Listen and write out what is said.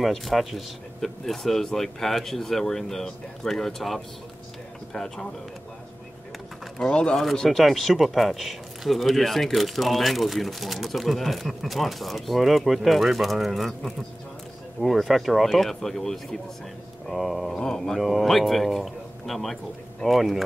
As patches. It's those like patches that were in the regular Topps. The patch auto. Are all the autos? Sometimes super patch. Look, Ocho Cinco still in Bengals uniform. What's up with that? Come on, Topps. What up with that? Way behind, huh? Ooh, refractor auto? Yeah, fuck it. We'll just keep the same. Oh, no. Mike Vick. Not Michael. Oh, no.